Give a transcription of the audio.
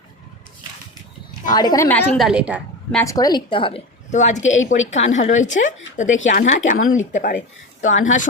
আর এখানে matching the letter, match করে লিখতে হবে। তো আজকে এই পরীক্ষা আনহা রয়েছে, তো দেখি আনহা কেমন লিখতে পারে। তো আনহা।